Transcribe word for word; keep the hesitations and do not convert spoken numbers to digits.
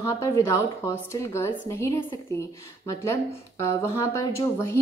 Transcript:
वहाँ पर without hostel girls नहीं रह सकती। मतलब वहाँ पर जो वहीं।